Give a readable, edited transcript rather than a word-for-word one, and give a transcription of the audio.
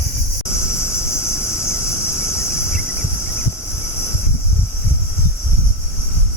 (no speech)